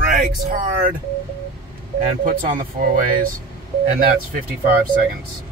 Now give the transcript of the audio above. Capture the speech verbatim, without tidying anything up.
Brakes hard and puts on the four ways, and that's fifty-five seconds.